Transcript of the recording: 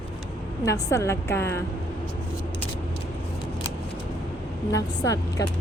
นักสัตกา นักสัตก